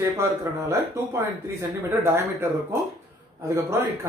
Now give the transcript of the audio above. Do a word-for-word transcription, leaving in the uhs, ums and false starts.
ஷேப்பாக இருக்கிறனால two point three centimetre diameter இருக்கும். அதுக்கப்புறம் இட்.